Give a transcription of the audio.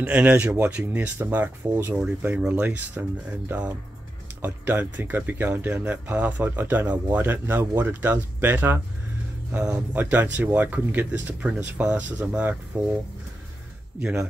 And as you're watching this, the Mark IV's already been released, and I don't think I'd be going down that path. I don't know why. I don't know what it does better. I don't see why I couldn't get this to print as fast as a Mark IV. You know,